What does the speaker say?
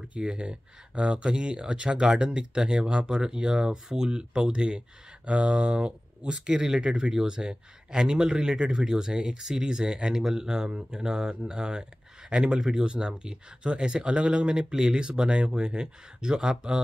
किए हैं। कहीं अच्छा गार्डन दिखता है वहाँ पर या फूल पौधे उसके रिलेटेड वीडियोस है, animal related videos है, एक सीरीज़ है एनिमल वीडियोस नाम की। सो ऐसे अलग अलग मैंने प्लेलिस्ट बनाए हुए हैं जो आप।